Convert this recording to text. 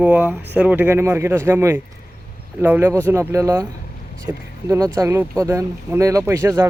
गोवा सर्व ठिकाणी मार्केट असल्यामुळे लावल्यापासून आपल्याला शेतकऱ्यांना चांगलं उत्पादन म्हणून याला पैशाचं झाड.